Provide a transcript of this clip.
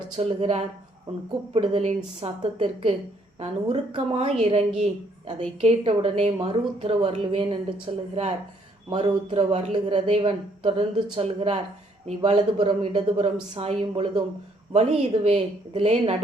சொல்லுகிறார், உன் கூப்பிடுதலின் சத்தத்திற்கு நான் உருக்கமாய் இறங்கி அதை கேட்டவுடனே மறு உத்தரவு அருளுவேன் என்று சொல்லுகிறார். மறு உத்தரவு அருளுகிற தேவன் தொடர்ந்து சொல்கிறார், நீ வலதுபுறம் இடதுபுறம் சாயும் பொழுதும் வழி இதுவே, இதிலே.